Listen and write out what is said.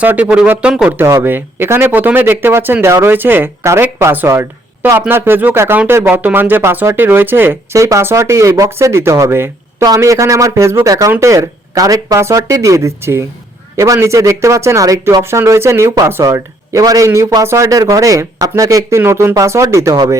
পাসওয়ার্ডটি পরিবর্তন করতে হবে। এখানে প্রথমে দেখতে পাচ্ছেন দেওয়া রয়েছে কারেক্ট পাসওয়ার্ড। তো আপনার ফেসবুক অ্যাকাউন্টের বর্তমান যে পাসওয়ার্ডটি রয়েছে সেই পাসওয়ার্ডটি এই বক্সে দিতে হবে। তো আমি এখানে আমার ফেসবুক অ্যাকাউন্টের কারেক্ট পাসওয়ার্ডটি দিয়ে দিচ্ছি। এবার নিচে দেখতে পাচ্ছেন আরেকটি অপশান রয়েছে নিউ পাসওয়ার্ড। এবার এই নিউ পাসওয়ার্ডের ঘরে আপনাকে একটি নতুন পাসওয়ার্ড দিতে হবে।